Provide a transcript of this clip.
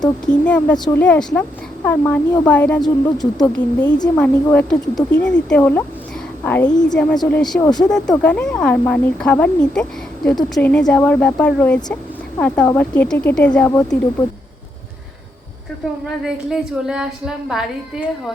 তো কিনে আমরা চলে আসলাম। আর মানিও বায়না জুড়লো জুতো কিনবে, এই যে মানিকেও একটা জুতো কিনে দিতে হলো। আর এই যে আমরা চলে এসেছি ওষুধের দোকানে আর মানির খাবার নিতে, যেহেতু ট্রেনে যাওয়ার ব্যাপার রয়েছে, আর তাও আবার কেটে কেটে যাব তিরুপতি। তো তোমরা দেখলেই চলে আসলাম বাড়িতে।